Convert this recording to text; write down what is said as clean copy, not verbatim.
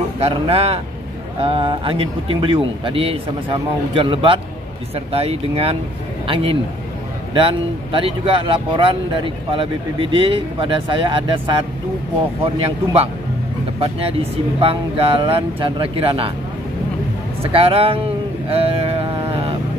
Karena angin puting beliung. Tadi sama-sama hujan lebat disertai dengan angin. Dan tadi juga laporan dari Kepala BPBD kepada saya ada satu pohon yang tumbang, tepatnya di simpang Jalan Chandra Kirana. Sekarang.